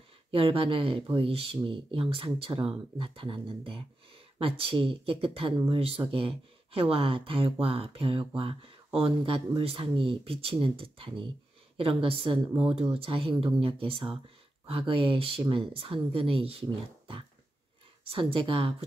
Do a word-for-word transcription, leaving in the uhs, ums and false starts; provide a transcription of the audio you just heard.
열반을 보이심이 영상처럼 나타났는데 마치 깨끗한 물 속에 해와 달과 별과 온갖 물상이 비치는 듯하니 이런 것은 모두 자행동녀께서 과거에 심은 선근의 힘이었다. 선재가.